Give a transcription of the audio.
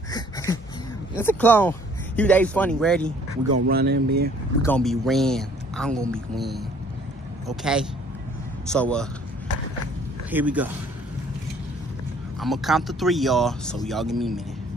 It's a clone. You they funny. Ready? We gonna run in here. We gonna be ran. I'm gonna be winning. Okay? So, here we go. I'm gonna count to 3, y'all. So y'all give me a minute.